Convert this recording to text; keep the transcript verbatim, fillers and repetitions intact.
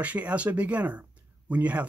Especially as a beginner, when you have